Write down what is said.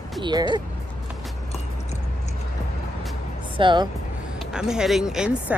Here. So I'm heading inside.